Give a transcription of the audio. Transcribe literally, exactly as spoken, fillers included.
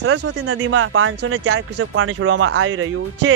સરસ્વતી નદીમાં પાંચસો ને ચાર ક્યુસેક પાણી છોડવામાં આવી રહ્યું છે.